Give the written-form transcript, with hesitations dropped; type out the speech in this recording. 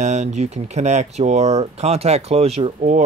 And you can connect your contact closure or